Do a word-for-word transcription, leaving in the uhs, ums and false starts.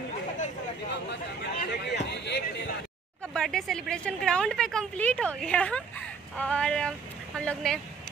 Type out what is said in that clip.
Birthday celebration ground पे complete हो गया और हम लोग ने।